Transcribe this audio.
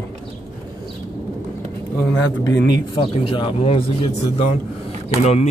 Doesn't have to be a neat fucking job, as long as it gets it done. You know, neat.